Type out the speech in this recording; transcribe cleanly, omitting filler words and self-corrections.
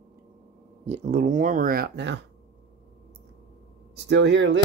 Getting a little warmer out now. Still here.